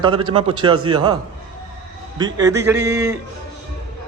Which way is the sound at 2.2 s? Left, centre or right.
Centre.